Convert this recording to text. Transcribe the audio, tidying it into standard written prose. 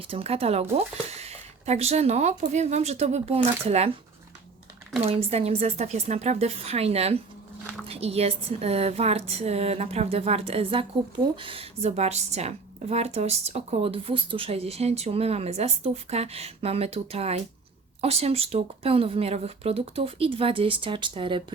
W tym katalogu. Także no, powiem Wam, że to by było na tyle. Moim zdaniem zestaw jest naprawdę fajny i jest naprawdę wart zakupu. Zobaczcie, wartość około 260, my mamy za stówkę, mamy tutaj 8 sztuk pełnowymiarowych produktów i 24